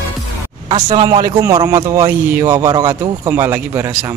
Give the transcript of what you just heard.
Assalamualaikum warahmatullahi wabarakatuh. Kembali lagi bersama